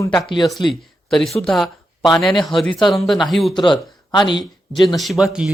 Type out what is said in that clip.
टाकली असली तरी सुद्धा पाण्याने हळदीचा रंग नाही उतरत आणि जे नशिबात.